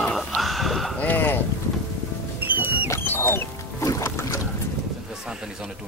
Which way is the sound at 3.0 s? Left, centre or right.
Left.